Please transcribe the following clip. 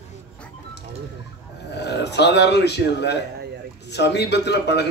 சாதாரண விஷயம் இல்லை. சமீபத்தில் பழக.